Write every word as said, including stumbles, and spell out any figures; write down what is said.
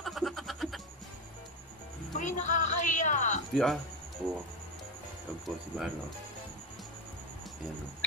Uy, nakakahiya. Hindi ah. Oo. Yan po si Mahal, oh. Ayan, oh.